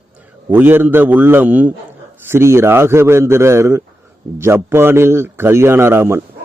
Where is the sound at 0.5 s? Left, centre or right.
Right.